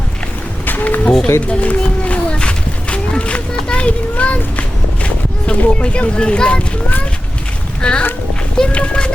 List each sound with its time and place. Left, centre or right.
0.6 s music: left
1.5 s a sound: centre
5.5 s speech: centre
7.8 s speech: centre